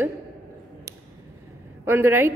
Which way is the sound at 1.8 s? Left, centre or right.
Centre.